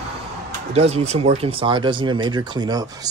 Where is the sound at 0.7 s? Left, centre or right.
Right.